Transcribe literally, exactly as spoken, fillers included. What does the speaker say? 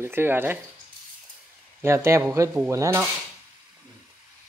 เทื่อเด้ แล้วแต่ผู้เคยปูนะเนาะ